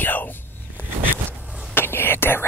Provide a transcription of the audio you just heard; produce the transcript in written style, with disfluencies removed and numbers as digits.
Yo, can you hit that